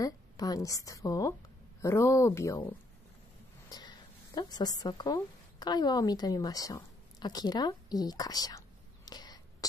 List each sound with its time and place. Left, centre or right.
0.0 s a woman's voice: centre
3.7 s a woman's voice: centre